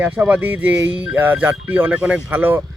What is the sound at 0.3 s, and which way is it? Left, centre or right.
Speech, right.